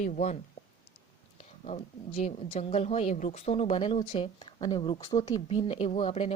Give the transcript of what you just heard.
One. જે જંગલ હોય એ વૃક્ષોનું બનેલું છે અને વૃક્ષોથી ભિન્ન એવું આપણે.